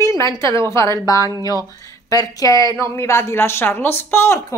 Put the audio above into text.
Probabilmente devo fare il bagno perché non mi va di lasciarlo sporco.